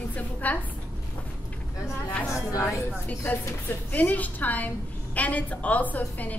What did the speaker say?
Simple past? Last night. Because it's a finished time and it's also finished.